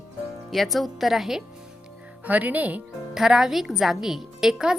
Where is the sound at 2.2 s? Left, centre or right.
Right.